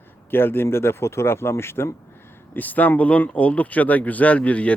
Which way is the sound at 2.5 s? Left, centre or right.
Left.